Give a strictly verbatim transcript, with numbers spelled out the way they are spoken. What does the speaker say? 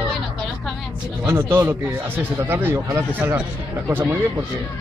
Llevando todo lo que haces esta tarde y ojalá te salgan las cosas muy bien porque.